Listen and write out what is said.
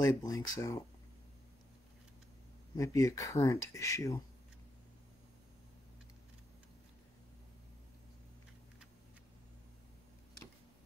Blanks out. Might be a current issue.